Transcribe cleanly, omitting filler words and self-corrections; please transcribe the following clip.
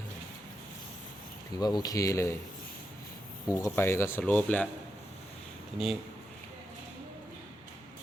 ถือว่าโอเคเลย ปูเข้าไปก็ slope แล้ว ทีนี้